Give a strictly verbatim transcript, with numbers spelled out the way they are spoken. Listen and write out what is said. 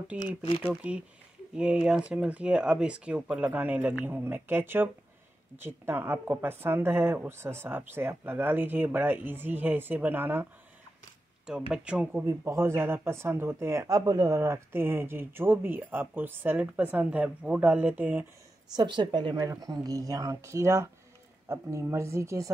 रोटी प्रीटो की ये यहाँ से मिलती है। अब इसके ऊपर लगाने लगी हूँ मैं केचप। जितना आपको पसंद है उस हिसाब से आप लगा लीजिए। बड़ा इजी है इसे बनाना, तो बच्चों को भी बहुत ज़्यादा पसंद होते हैं। अब रखते हैं जी जो भी आपको सैलड पसंद है वो डाल लेते हैं। सबसे पहले मैं रखूँगी यहाँ खीरा अपनी मर्ज़ी के साथ।